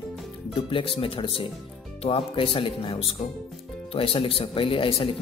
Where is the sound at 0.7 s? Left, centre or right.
Left.